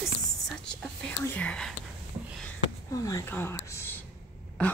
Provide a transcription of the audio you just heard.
This is such a failure. Oh my gosh.